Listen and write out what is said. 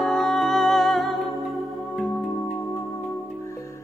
(no speech)